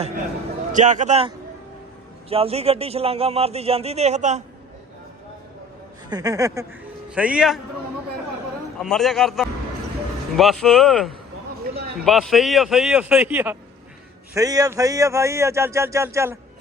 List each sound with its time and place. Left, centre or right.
0.7 s speech: right
2.3 s speech: centre
6.1 s speech: centre
8.8 s speech: centre